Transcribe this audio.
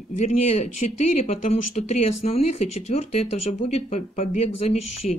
Вернее, 4, потому что 3 основных и четвертый это уже будет побег замещения.